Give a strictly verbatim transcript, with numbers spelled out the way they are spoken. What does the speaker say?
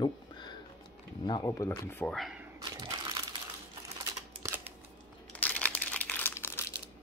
Nope. Not what we're looking for. Okay.